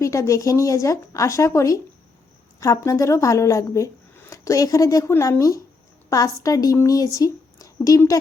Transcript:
দেখে নিয়ে যাক, আশা করি আপনাদেরও ভালো লাগবে। তো এখানে দেখুন আমি 5টা ডিম নিয়েছি। ডিমটা